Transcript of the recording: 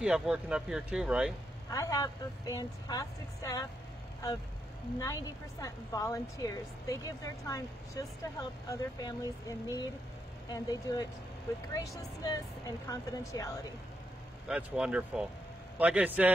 You have working up here too, right? I have a fantastic staff of 90% volunteers. They give their time just to help other families in need, and they do it with graciousness and confidentiality. That's wonderful. Like I said,